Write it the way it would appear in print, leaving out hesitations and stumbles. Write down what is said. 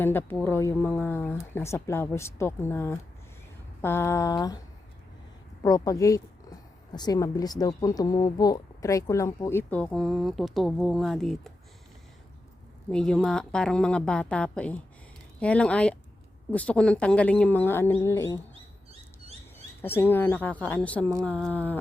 Ganda po raw yung mga nasa flower stalk na pa propagate kasi mabilis daw po tumubo. Try ko lang po ito kung tutubo nga dito. Medyo parang mga bata pa eh. Kaya lang ay, gusto ko nang tanggalin yung mga ano nila eh. Kasi nga nakakaano sa mga.